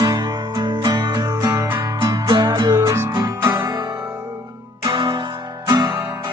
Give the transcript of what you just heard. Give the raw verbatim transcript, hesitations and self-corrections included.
The battle's begun.